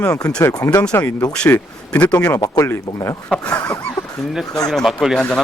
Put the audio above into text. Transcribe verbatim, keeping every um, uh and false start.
근처에 광장시장이 있는데 혹시 빈대떡이랑 막걸리 먹나요? 빈대떡이랑 막걸리 한잔.